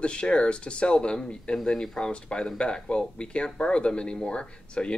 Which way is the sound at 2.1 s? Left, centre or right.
Centre.